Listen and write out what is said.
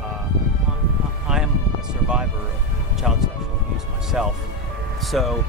I am a survivor of child sexual abuse myself, so.